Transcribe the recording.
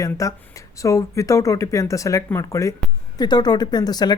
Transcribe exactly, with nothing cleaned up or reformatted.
ಅಂತ. So without O T P ಅಂತ select ಮಾಡ್ಕೊಳ್ಳಿ. Without O T P ಅಂತ ಸೆಲೆಕ್ಟ್.